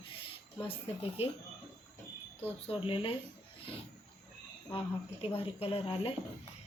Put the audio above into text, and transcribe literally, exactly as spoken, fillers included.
मस्तपैकी तूप सोडलेलं आहे. हा हा किती भारी कलर आले.